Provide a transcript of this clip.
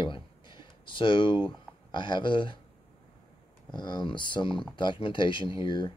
Anyway, so I have some documentation here.